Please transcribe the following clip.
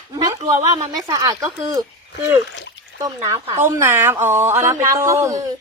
ถ้ากลัวว่ามันไม่สะอาดก็คือ คือ ต้มน้ำค่ะ ต้มน้ำอ๋อเอาน้ำไปต้ม ก็คือ